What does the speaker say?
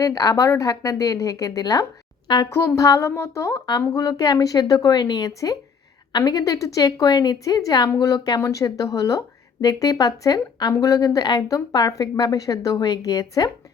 আবারও ঢাকনা দিয়ে ঢেকে দিলাম। আর খুব ভালো মতো আমগুলোকে আমি সেদ্ধ করে নিয়েছি। আমি কিন্তু একটু চেক করে নিচ্ছি যে আমগুলো কেমন সেদ্ধ হলো। দেখতেই পাচ্ছেন আমগুলো কিন্তু একদম পারফেক্টভাবে সেদ্ধ হয়ে গিয়েছে।